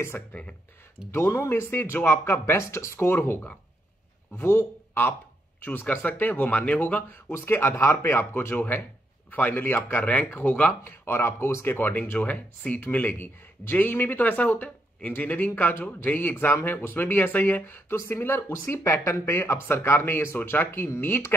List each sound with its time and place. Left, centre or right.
0.3 s speech: left
1.1 s speech: left
5.6 s speech: left
10.0 s speech: left
10.8 s speech: left